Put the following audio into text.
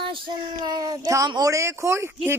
Şunları. Tamam, oraya koy.